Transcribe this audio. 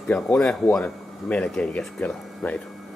Konehuone melkein keskellä näitä.